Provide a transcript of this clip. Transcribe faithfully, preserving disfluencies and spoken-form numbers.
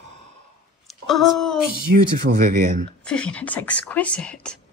Oh, Beautiful, Vivian. Vivian, it's exquisite.